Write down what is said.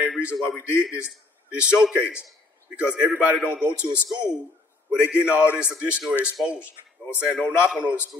Reason why we did this showcase, because everybody don't go to a school where they getting all this additional exposure. You know what I'm saying? No knock on those schools.